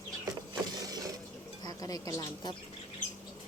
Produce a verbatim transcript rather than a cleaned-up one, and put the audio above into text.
ผักก็ได้กะหล่ำกับ